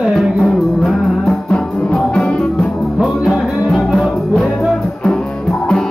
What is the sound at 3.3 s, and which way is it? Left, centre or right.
Music, centre.